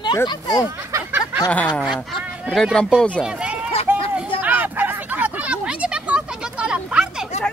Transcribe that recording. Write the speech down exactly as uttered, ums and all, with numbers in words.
Oh. Re tramposa. Ah, pero así como está la Wendy, me puedo yo todas las partes.